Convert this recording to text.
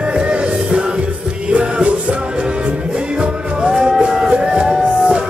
Mi espina dorsal, mi dolor de cabeza.